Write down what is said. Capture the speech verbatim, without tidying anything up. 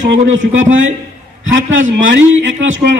স্বৰ্গদেউ চুকাফাই সাত ৰাজ মাৰি একৰাজ কৰাৰ।